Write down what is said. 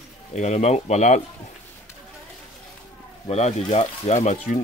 Également, voilà déjà, c'est la mature.